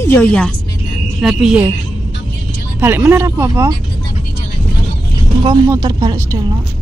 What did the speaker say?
Iya ya. Lah piye? Balik meneh apa-apa? Engko muter balik sedelok.